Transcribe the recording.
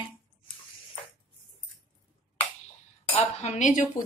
अब हमने जो